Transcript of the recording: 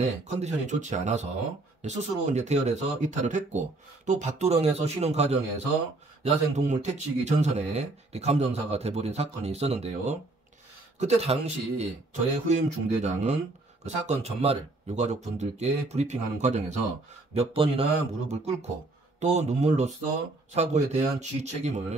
컨디션이 좋지 않아서 스스로 이제 대열에서 이탈을 했고, 또 밭두렁에서 쉬는 과정에서 야생동물 퇴치기 전선에 감전사가 돼버린 사건이 있었는데요. 그때 당시 저의 후임 중대장은 그 사건 전말을 유가족 분들께 브리핑하는 과정에서 몇 번이나 무릎을 꿇고 또 눈물로써 사고에 대한 지휘 책임을